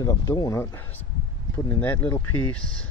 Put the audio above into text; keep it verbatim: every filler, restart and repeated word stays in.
Ended up doing it is putting in that little piece.